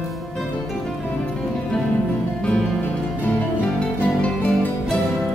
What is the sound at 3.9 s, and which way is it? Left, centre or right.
Music, centre.